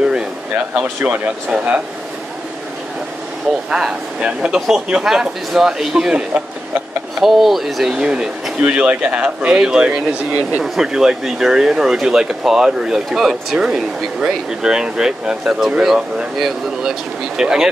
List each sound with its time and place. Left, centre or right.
0.7 s speech: right
3.7 s speech: centre